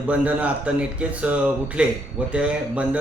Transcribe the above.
बंधनं आत्ता नेटकेच उठले व ते बंधन.